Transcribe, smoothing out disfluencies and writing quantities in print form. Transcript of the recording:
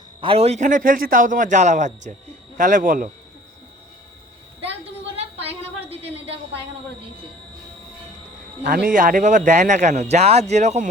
আর ওইখানে ফেলছি তাও তোমার জ্বালা বাজছে। তাহলে বলো। দেখো তুমি বললে পায়খানা করে দিতে নেই, দেখো পায়খানা করে দিয়েছে। আমি আরে বাবা দেয় না কেন, যা যেরকম।